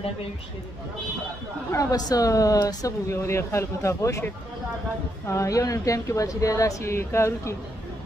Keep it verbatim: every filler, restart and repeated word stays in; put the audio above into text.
بس څه به ووایو دې خلکو ته، پوه شوې؟ یو نیم ټایم کې به چې دی داسې کار وکړي.